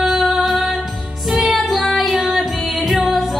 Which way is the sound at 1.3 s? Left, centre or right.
Centre.